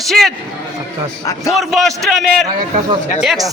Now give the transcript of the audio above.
Rashid Purba অষ্টগ্রামের।